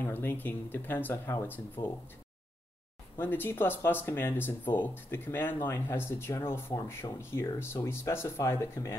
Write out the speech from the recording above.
Or linking depends on how it's invoked. When the g++ command is invoked, the command line has the general form shown here, so we specify the command.